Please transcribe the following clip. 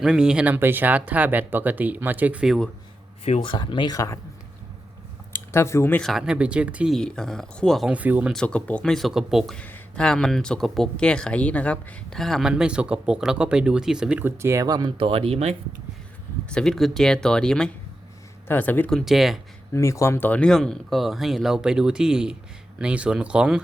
ไม่มีให้นำไปชาร์จ ถ้าแบตปกติมาเช็คฟิวส์ฟิวส์ขาดไม่ขาด ถ้าฟิวส์ไม่ขาดให้ไปเช็คที่ขั้วของฟิวส์มันสกปรกไม่สกปรก ถ้ามันสกปรกแก้ไขนะครับ ถ้ามันไม่สกปรกเราก็ไปดูที่สวิตช์กุญแจว่ามันต่อดีไหม สวิตช์กุญแจต่อดีไหม ถ้าสวิตช์กุญแจมีความต่อเนื่องก็ให้เราไปดูที่ในส่วนของ